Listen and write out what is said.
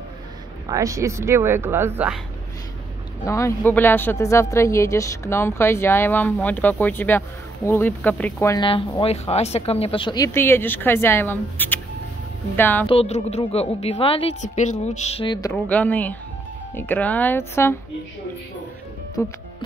А счастливые глаза. Ой, Бубляша, ты завтра едешь к новым хозяевам. Вот какой у тебя улыбка прикольная. Ой, Хася ко мне пошел. И ты едешь к хозяевам. Да. То друг друга убивали, теперь лучшие друганы. Играются. Тут.